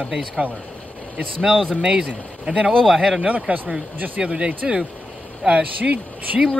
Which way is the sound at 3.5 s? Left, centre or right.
Right.